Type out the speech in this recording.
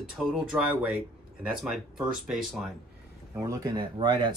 The total dry weight, and that's my first baseline. And we're looking at right at